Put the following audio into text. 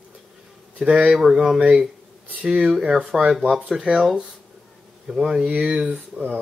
Today we're going to make two air-fried lobster tails. You want to use